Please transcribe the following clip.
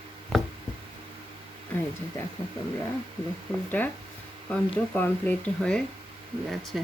এই যে দেখো তোমরা, ফুলটা কিন্তু কমপ্লিট হয়ে গেছে।